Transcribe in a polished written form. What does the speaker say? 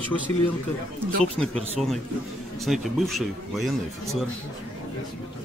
Василенко, собственной персоной. Смотрите, бывший военный офицер.